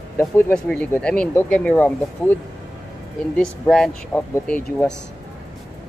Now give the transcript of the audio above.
The food was really good. I mean, don't get me wrong, the food in this branch of Botejyu was